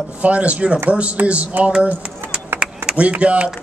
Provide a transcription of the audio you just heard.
The finest universities on earth. We've got